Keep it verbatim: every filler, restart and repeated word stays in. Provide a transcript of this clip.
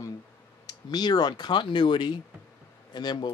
Meter on continuity, and then we'll